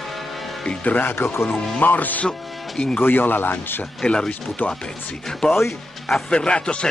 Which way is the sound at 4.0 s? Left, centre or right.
Centre.